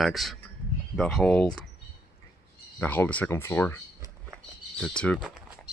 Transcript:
That hold the second floor that took.